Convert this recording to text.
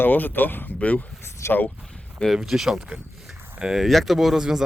Że to był strzał w dziesiątkę. Jak to było rozwiązane?